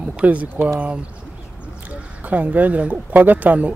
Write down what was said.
Mu kwezi kwa kangahe, ngira ngo kwa gatanu.